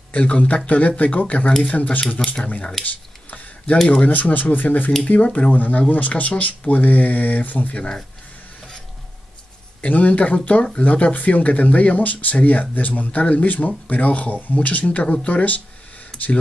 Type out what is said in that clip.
el contacto eléctrico que realiza entre sus dos terminales. Ya digo que no es una solución definitiva, pero bueno, en algunos casos puede funcionar. En un interruptor, la otra opción que tendríamos sería desmontar el mismo, pero ojo, muchos interruptores, si